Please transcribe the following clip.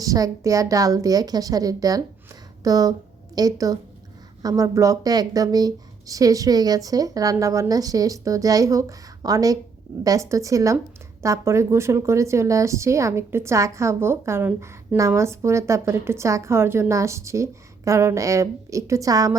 শাক দেয়া, ডাল দিয়া, খেসারির ডাল। তো এই তো আমার ব্লগটা একদমই শেষ হয়ে গেছে, রান্নাবান্না শেষ। তো যাই হোক, অনেক ব্যস্ত ছিলাম, তারপরে গোসল করে চলে আসছি। আমি একটু চা খাবো, কারণ নামাজ পড়ে তারপরে একটু চা খাওয়ার জন্য আসছি, কারণ একটু চা আমার।